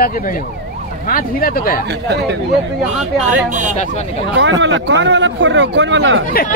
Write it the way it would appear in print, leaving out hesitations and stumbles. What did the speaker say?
हाथ हिला तो गया। ये तो यहाँ पे आ रहा है। कौन वाला फोड़ रहे हो? कौन वाला?